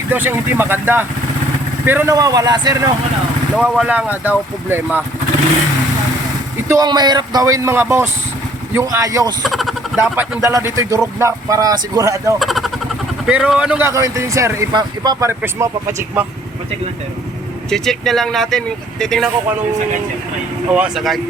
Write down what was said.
Daw siyang hindi maganda. Pero nawawala, sir, no? Nawawala nga daw problema. Ito ang mahirap gawin, mga boss. Yung ayos. Dapat yung dala dito ay durog na para sigurado. Pero anong gagawin din, sir? Ipaparefresh mo, papacheck mo. Pa-check lang, sir. Check na lang natin. Titingnan ko kung anong Sa guide, sir. Try. Oo, sa guide.